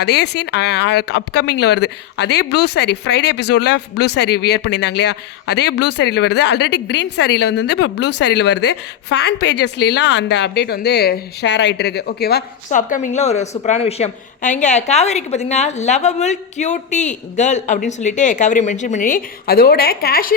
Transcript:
அதே சீன் அப்கமிங்கில் வருது. அதே blue sorry, Friday எபிசோடில் blue sorry wear பண்ணியிருந்தாங்க இல்லையா, அதே ப்ளூ சாரியில் வருது. ஆல்ரெடி க்ரீன் சாரியில் வந்து இப்போ ப்ளூ சாரியில் வருது. ஃபேன் பேஜஸ்லாம் அந்த அப்டேட் வந்து ஷேர் ஆகிட்டு இருக்கு. ஓகேவா? ஸோ அப்கமிங்கில் ஒரு சூப்பரான விஷயம். இங்கே காவேரிக்கு பார்த்தீங்கன்னா lovable cutie girl அப்படின்னு சொல்லிட்டு காவேரி மென்ஷன் பண்ணி அதோட கேஷ்.